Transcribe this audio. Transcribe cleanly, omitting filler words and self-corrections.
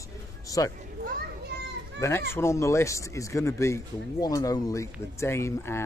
So, the next one on the list is going to be the one and only, the Dame Anne.